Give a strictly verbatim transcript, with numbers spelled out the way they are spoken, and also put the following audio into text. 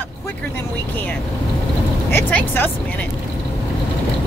Quicker than we can. It takes us a minute.